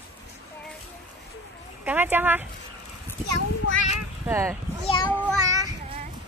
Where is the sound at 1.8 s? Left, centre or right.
Centre.